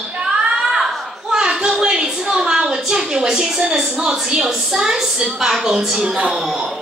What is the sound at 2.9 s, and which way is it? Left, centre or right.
A woman's voice, centre.